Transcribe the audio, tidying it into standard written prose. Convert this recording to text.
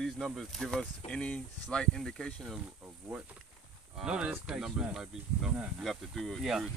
These numbers give us any slight indication of what Not at this stage, the numbers no. might be? No, No. You have to do it through.